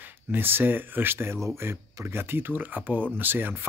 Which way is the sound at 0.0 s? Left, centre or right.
Right.